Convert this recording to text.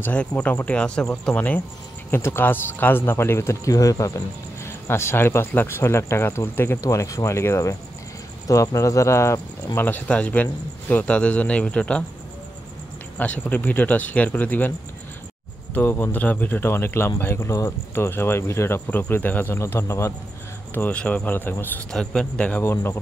যাই হোক, মোটামুটি আছে বর্তমানে, কিন্তু কাজ না পারলে বেতন কীভাবে পাবেন? আর 5.5 লাখ 6 লাখ টাকা তুলতে কিন্তু অনেক সময় লেগে যাবে। তো আপনারা যারা মালয়েশিয়াতে আসবেন, তো তাদের জন্য এই ভিডিওটা, আশা করি ভিডিওটা শেয়ার করে দিবেন। তো বন্ধুরা, ভিডিওটা অনেক লম্বা হয়ে গেলো, তো সবাই ভিডিওটা পুরোপুরি দেখার জন্য ধন্যবাদ। তো সবাই ভালো থাকবেন, সুস্থ থাকবেন, দেখাবো অন্য কোনো।